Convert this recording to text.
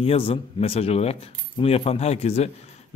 Yazın mesaj olarak. Bunu yapan herkese